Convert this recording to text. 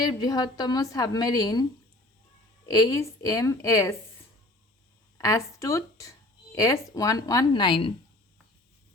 বৃহত্তম submarine HMS Astute S119।